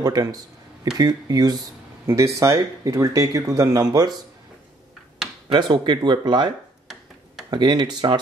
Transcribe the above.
Buttons. If you use this side, it will take you to the numbers. Press OK to apply. Again it starts.